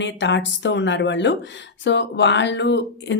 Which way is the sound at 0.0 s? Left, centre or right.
Left.